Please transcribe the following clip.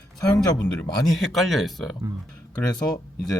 사용자분들이 많이 헷갈려 했어요. 그래서 이제